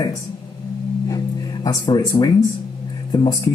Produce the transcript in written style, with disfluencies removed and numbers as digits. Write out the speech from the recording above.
Legs. As for its wings, the mosquito